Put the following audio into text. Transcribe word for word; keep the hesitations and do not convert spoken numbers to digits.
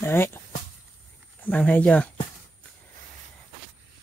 Đấy, các bạn thấy chưa?